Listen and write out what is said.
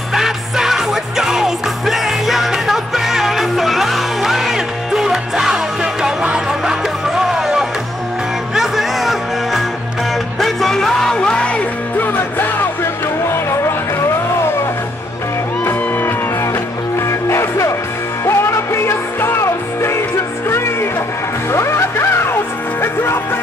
That's how it goes, playing in a band. It's a long way to the top if you wanna rock and roll. Yes, it is. It's a long way to the top if you wanna rock and roll. If you wanna be a star on stage and screen, look out! It's right.